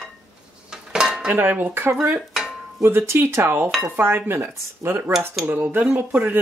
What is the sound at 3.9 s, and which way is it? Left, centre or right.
Speech, right.